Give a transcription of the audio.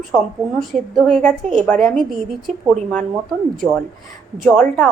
সম্পূর্ণ সেদ্ধ হয়ে গেছে। এবারে আমি দিয়ে দিচ্ছি পরিমাণ মতন জল। জলটা